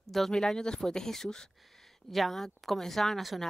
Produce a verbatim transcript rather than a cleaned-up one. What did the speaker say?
Dos mil años después de Jesús, ya comenzaban a sonar.